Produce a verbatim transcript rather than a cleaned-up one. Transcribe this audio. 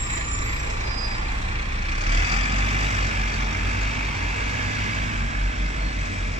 (no speech)